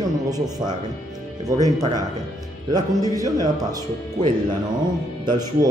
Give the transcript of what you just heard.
Io non lo so fare e vorrei imparare. La condivisione della password, quella, no? Dal suo